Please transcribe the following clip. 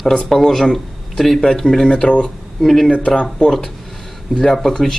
Расположен 3,5 мм порт для подключения.